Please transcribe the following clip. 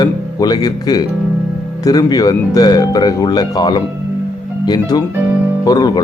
உலகிற்கு திரும்பி வந்த பிறகு உள்ள காலம் என்றும் பொருள்.